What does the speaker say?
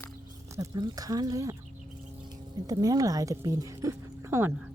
แบบรำคาญเลยอะ เป็นตาแมงหลายแต่ปีนี้ ฮ้อน